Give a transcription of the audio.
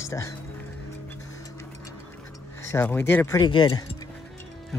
So we did a pretty good.